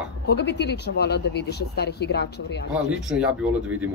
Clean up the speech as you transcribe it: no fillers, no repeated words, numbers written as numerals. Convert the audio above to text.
Koga bi ti lično voleo da vidiš od starih igrača u realitiju? Pa lično ja bih voleo da vidim.